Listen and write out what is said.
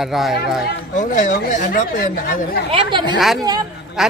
Rồi rồi. Uống đi, anh rót đi, anh đợi rồi đó. Em chuẩn bị anh.